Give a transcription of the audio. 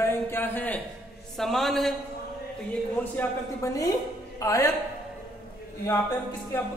क्या है? समान है। तो ये कौन सी आकृति बनी? आयत। यहाँ पे हम किसकी